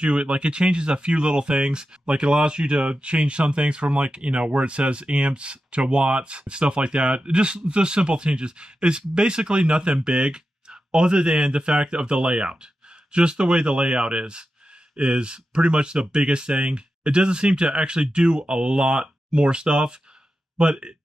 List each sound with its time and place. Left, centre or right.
0.0 s speech: right